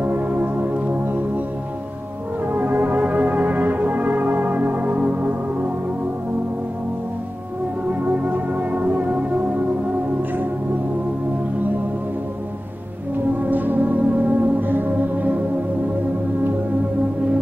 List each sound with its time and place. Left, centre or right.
0.0 s music: right
2.4 s music: right
7.9 s music: right
13.4 s music: right